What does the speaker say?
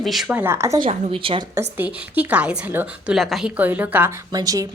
विश्वाला आता जानू विचारत असते की काय झालं, तुला काही कळलं का? म्हणजे?